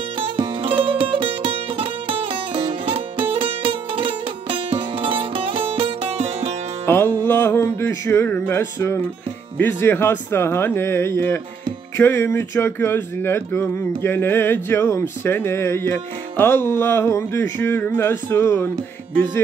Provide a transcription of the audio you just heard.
Allah'ım düşürmesin bizi hastahaneye. Köyümü çok özledim, geleceğim seneye. Allah'ım düşürmesin bizi.